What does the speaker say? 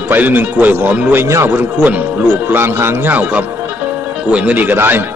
ไปนิดหนึ่งกล้วยหอมหน่วยยาวพอสมควร รูปร่างหางยาวครับ กล้วยหน่วยนี้ก็ได้